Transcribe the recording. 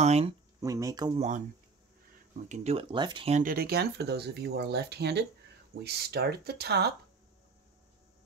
We make a 1. We can do it left-handed again for those of you who are left-handed. We start at the top.